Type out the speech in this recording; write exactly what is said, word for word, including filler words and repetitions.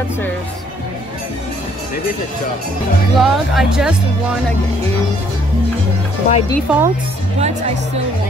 Maybe it's a shop. Vlog, I just won a game by default, but I still won.